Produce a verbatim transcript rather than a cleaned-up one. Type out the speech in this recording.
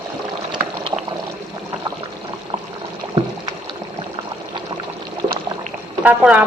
তারপর।